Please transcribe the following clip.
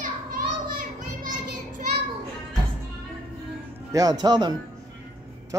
Yeah, tell them.